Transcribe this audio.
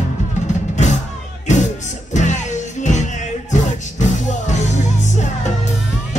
You were surprised when I touched the dwarf inside.